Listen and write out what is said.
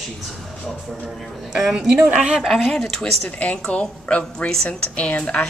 Sheets up for her and everything. You know, I've had a twisted ankle of recent, and I